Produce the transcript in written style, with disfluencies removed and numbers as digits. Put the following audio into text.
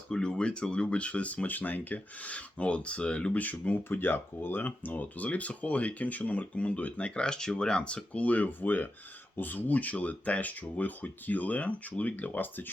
Любить щось смачненьке, от, любить, щоб йому подякували. От. Взагалі психологи яким чином рекомендують? Найкращий варіант — це коли ви озвучили те, що ви хотіли. Чоловік для вас це.